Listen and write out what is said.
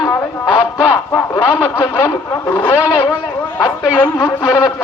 அப்பா ராமச்சந்திரன் ரோலெக்ஸ் அட்டை எண் 176.